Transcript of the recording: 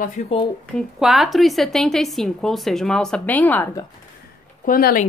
Ela ficou com 4,75, ou seja, uma alça bem larga. Quando ela